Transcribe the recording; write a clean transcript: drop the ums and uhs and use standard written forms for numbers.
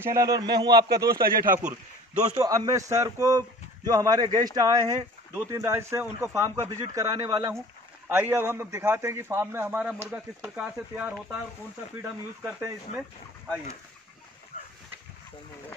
Channel और मैं हूं आपका दोस्त अजय ठाकुर। दोस्तों अब मैं सर को, जो हमारे गेस्ट आए हैं 2-3 राज्य से, उनको फार्म का विजिट कराने वाला हूं। आइए अब हम दिखाते हैं कि फार्म में हमारा मुर्गा किस प्रकार से तैयार होता है और कौन सा फीड हम यूज करते हैं इसमें। आइए।